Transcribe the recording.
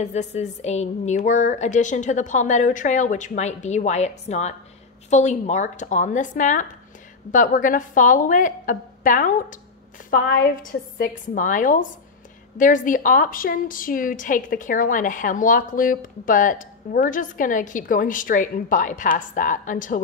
This is a newer addition to the Palmetto Trail, which might be why it's not fully marked on this map, but we're gonna follow it about 5 to 6 miles. There's the option to take the Carolina Hemlock Loop, but we're just gonna keep going straight and bypass that until